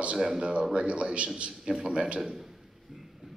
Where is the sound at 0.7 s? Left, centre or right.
Right.